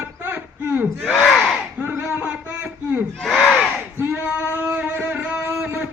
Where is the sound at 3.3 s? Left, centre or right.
Centre.